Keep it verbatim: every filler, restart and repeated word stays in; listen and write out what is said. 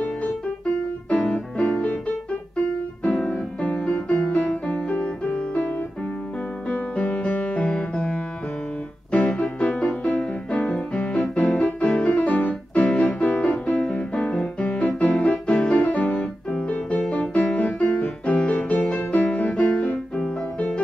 (no speech)